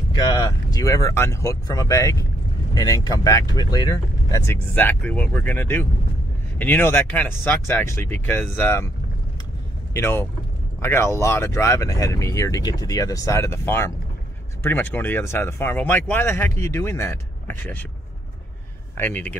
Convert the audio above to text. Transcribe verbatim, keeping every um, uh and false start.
Uh, do you ever unhook from a bag and then come back to it later? That's exactly what we're gonna do. And you know, that kinda sucks actually, because, um, you know, I got a lot of driving ahead of me here to get to the other side of the farm. It's pretty much going to the other side of the farm. Well, Mike, why the heck are you doing that? Actually, I should, I need to get